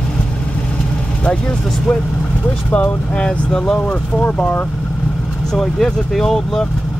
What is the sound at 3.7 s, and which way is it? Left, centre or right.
Speech, left.